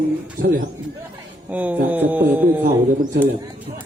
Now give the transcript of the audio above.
ฉลับ โอ้ จะเปิดด้วยเข่าแต่มันฉลับ